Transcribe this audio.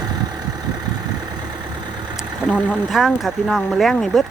ถนนหนทางค่ะพี่น้องมื้อแลงนี่เบิด